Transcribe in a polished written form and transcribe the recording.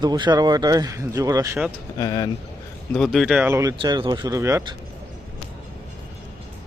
দুপুর 12:30টায় যুবরাজ 7 অ্যান্ড দুপুর 2টায় আলোয়ালির 4 অথবা সুরভি 8।